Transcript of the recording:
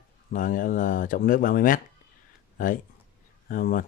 là nghĩa là trọng nước 30 m. Đấy. Mà.